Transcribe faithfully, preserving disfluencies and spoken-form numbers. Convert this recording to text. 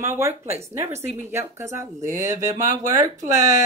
My workplace. Never see me out because I live in my workplace.